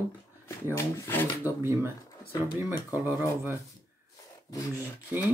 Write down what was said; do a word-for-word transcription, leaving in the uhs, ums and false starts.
Ją ozdobimy. Zrobimy kolorowe guziki.